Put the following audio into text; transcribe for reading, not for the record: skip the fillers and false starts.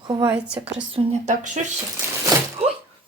Ховається красуня. Так, що ще? Ой!